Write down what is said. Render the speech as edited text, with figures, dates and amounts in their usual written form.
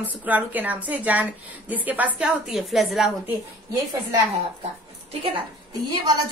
शुक्राणु के नाम से जान, जिसके पास क्या होती है, फ्लैजेला होती है। ये फ्लैजेला है आपका, ठीक है ना। तो ये वाला।